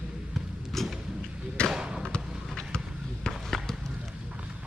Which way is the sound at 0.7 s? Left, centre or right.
Centre.